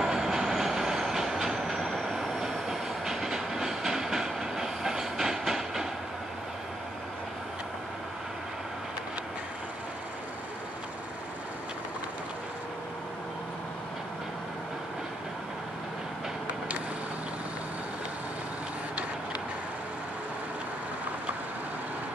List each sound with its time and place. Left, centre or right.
0.0 s train: centre
16.4 s vehicle: right